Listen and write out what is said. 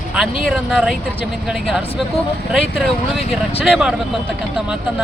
ಆ ನೀರನ್ನು ರೈತರ ಜಮೀನುಗಳಿಗೆ ಹರಿಸಬೇಕು, ರೈತರ ಉಳುವಿಗೆ ರಕ್ಷಣೆ ಮಾಡಬೇಕು ಅಂತಕ್ಕಂಥ ಮಾತನ್ನು.